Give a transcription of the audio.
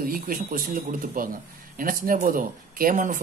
Equation கொஸ்டின்ல கொடுத்துருப்பாங்க. என்ன செஞ்சா போதும்? கேமன்.